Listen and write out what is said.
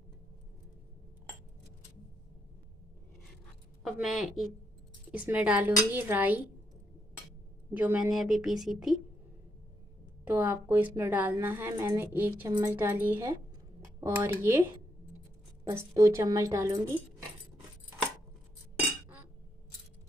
अब मैं इसमें डालूंगी राई जो मैंने अभी पीसी थी, तो आपको इसमें डालना है। मैंने 1 चम्मच डाली है और ये बस 2 चम्मच डालूंगी।